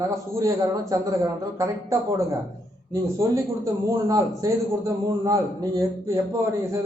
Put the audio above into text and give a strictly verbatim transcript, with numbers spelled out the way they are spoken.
சூரிய கிரகணம் சந்திர கிரகணத்தில் கரெக்டாக போடுங்க. நீங்கள் சொல்லி கொடுத்த மூணு நாள், செய்து கொடுத்த மூணு நாள், நீங்கள் எப்போ எப்போ நீங்கள் செய்து.